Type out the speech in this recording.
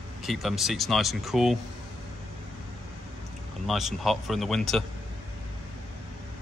Keep them seats nice and cool and nice and hot for in the winter.